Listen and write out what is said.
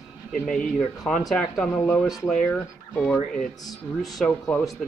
It may either contact on the lowest layer, or it's so close that